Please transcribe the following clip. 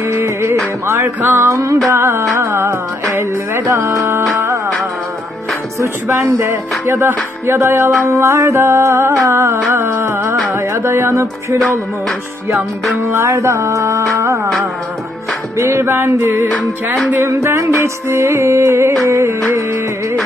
Arkamda elveda. Suç bende ya da yalanlarda, ya da yanıp kül olmuş yangınlarda. Bir bendim kendimden geçtim.